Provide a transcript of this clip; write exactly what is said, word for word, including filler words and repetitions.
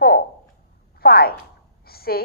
Four, five, six.